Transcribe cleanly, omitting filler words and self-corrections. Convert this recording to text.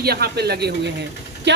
यहाँ पे लगे हुए हैं। क्या?